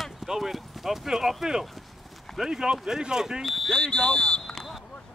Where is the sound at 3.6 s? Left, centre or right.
Centre.